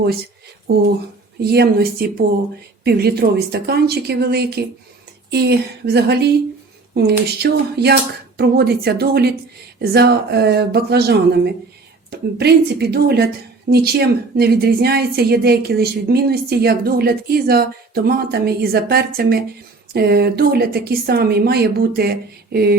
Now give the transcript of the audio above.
Ось у ємності по півлітрові стаканчики великі. І взагалі, як проводиться догляд за баклажанами. В принципі, догляд нічим не відрізняється, є деякі лише відмінності, як догляд і за томатами, і за перцями. Догляд такий самий має бути.